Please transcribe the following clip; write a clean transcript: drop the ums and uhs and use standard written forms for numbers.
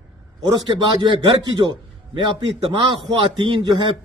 और उसके बाद जो है घर की जो मैं अपनी तमाम ख़वातीन जो है।